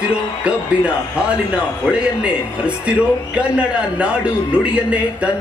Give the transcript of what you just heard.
ಕಬ್ಬಿನ ಹಾಲಿನ ಹೊಳೆಯನ್ನೇ ಹರಿಸ್ತಿರೋ, ಕನ್ನಡ ನಾಡು ನುಡಿಯನ್ನೇ ತನ್ನ.